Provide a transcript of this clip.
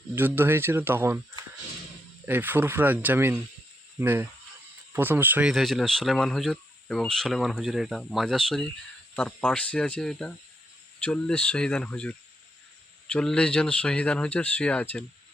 যুদ্ধ হয়েছিল তখন এই ফুরফুরা জমিনে প্রথম শহীদ হয়েছিলেন সোলেমান হুজুর, এবং সোলেমান হুজুরের এটা মাজার শরীফ। তার পাশে আছে এটা 40 শহীদান হুজুর, 40 জন শহীদান হুজুর শুয়ে আছেন।